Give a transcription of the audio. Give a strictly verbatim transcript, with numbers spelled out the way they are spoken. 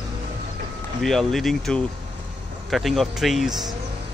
We are leading to cutting of trees.